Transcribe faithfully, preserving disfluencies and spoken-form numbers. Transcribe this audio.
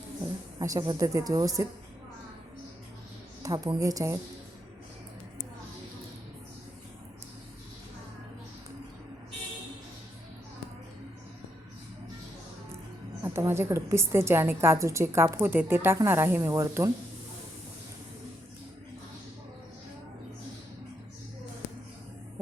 अशा पद्धतीत व्यवस्थित थापून घ्यायचे आहेत. आता माझ्याकडे पिस्त्याचे आणि काजूचे काप होते ते टाकणार आहे मी वरतून.